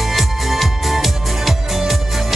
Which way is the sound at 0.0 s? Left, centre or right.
Centre.